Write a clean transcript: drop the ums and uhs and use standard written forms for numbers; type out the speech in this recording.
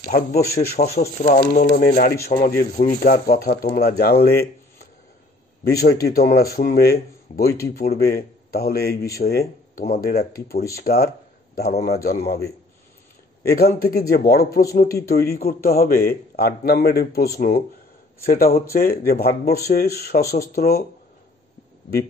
ভারতবর্ষের সশস্ত্র আন্দোলনে নারী সমাজের ভূমিকার কথা তোমরা জানলে, বিষয়টি তোমরা শুনবে, বইটি পড়বে, তাহলে এই বিষয়ে তোমাদের একটি পরিষ্কার ধারণা জন্মাবে। এখান থেকে যে বড় প্রশ্নটি তৈরি করতে হবে, 8 নম্বরের প্রশ্ন, সেটা হচ্ছে যে ভারতবর্ষে সশস্ত্র।